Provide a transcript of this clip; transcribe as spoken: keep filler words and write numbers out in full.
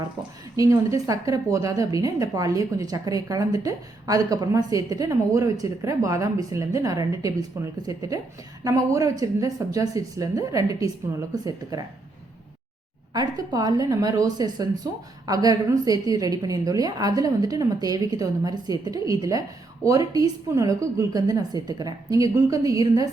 இருக்கும். நீங்கள் வந்துட்டு சர்க்கரை போதாது அப்படின்னா இந்த பால்லேயே கொஞ்சம் சர்க்கரையை கலந்துட்டு அதுக்கப்புறமா சேர்த்துட்டு, நம்ம ஊற வச்சிருக்கிற பாதாம் பிசின்லேருந்து நான் ரெண்டு டேபிள் ஸ்பூன் அளவுக்கு சேர்த்துட்டு, நம்ம ஊற வச்சிருந்த சப்ஜா சீட்ஸ்லேருந்து ரெண்டு டீஸ்பூன் அளவுக்கு சேர்த்துக்கிறேன். அடுத்து பாலில் நம்ம ரோஸ் எசன்ஸும் அகரும் சேர்த்து ரெடி பண்ணியிருந்தோம் இல்லையா, அதில் வந்துட்டு நம்ம தேவைக்கு தகுந்த மாதிரி சேர்த்துட்டு இதில் ஒரு டீஸ்பூன் அளவுக்கு குல்கந்து நான் சேர்த்துக்கிறேன். நீங்கள் குல்கந்து இருந்தால்.